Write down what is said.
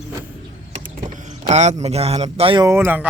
At maghahanap tayo ng